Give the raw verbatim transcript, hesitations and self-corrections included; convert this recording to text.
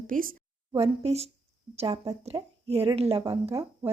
Piece one piece ಜಾಪತ್ರೆ, ಎರಡು ಲವಂಗ.